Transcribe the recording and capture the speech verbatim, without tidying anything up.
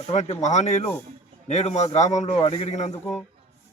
అటువంటి మహనీయులు నేడు మా గ్రామంలో అడిగిడిగినందుకు.